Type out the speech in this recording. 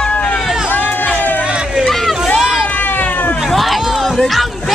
I'm